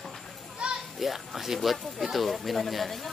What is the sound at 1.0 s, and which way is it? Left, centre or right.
Speech, centre.